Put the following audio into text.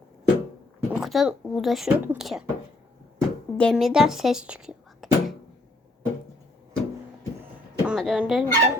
O kadar uğraşıyorum ki. Demirden ses çıkıyor bak. Ama döndürünce.